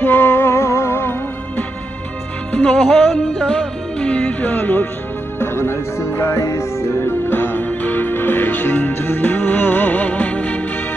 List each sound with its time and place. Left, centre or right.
0.0 s music: left
2.5 s music: centre